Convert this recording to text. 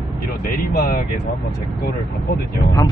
이런 내리막에서 한번 제 거를 봤거든요.